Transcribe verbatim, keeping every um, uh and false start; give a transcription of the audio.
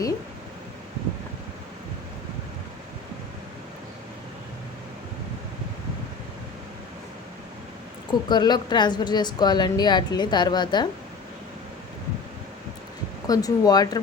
కుక్కర్లోకి transfer చేసుకోవాలండి వాటిని. తర్వాత కొంచెం వాటర్.